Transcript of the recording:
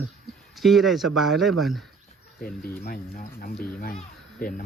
ขี่ได้สบายเลยบัด เป็นบีใหม่เนาะ น้ำบีใหม่ เป็นน้ำ